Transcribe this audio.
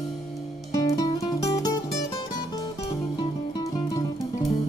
(no speech)